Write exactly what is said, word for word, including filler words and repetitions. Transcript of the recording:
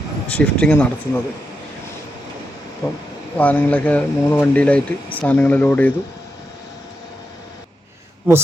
Shifting നടത്തുന്നത്. അപ്പം വാഹനങ്ങളൊക്കെ മൂന്ന് വണ്ടിയിലായിട്ട് സാധനങ്ങൾ ലോഡ് ചെയ്തു.